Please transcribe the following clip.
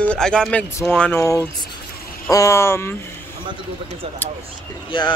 I got McDonald's. I'm about to go back inside the house. Yeah.